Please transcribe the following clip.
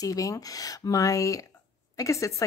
My, I guess it's